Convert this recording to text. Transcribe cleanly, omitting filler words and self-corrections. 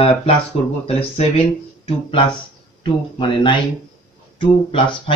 Plus করব। তাহলে 7 2 plus 2 মানে 9, 2 প্লাস 5।